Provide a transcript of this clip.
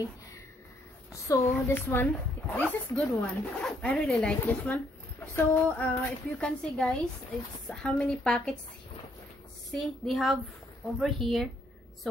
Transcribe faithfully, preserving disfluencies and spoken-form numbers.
So this one, this is good one. I really like this one. So uh, if you can see guys, it's how many packets. See, they have over here.